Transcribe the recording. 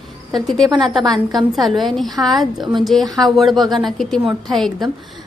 तर तिथे पण आता बांधकाम चालू आहे. आणि हा म्हणजे हा वड बघा ना किती मोठा आहे एकदम.